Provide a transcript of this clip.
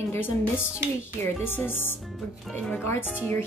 There's a mystery here. This is in regards to your